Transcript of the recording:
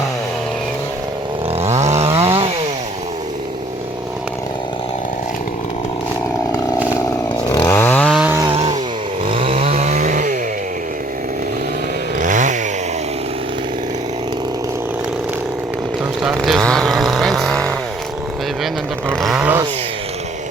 మొత్తం స్టార్ట్ చేసినారు ఫ్రెండ్స్, అయిపోయింది అంత టోటల్ క్లోజ్.